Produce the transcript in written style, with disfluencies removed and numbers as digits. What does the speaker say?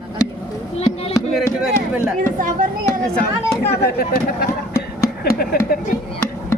இவங்க ரெண்டு பேரும் இல்ல. இது சபர்ணி, நானே சபர்ணி.